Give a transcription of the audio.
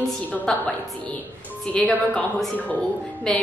持到得為止。自己咁樣講好似好咩。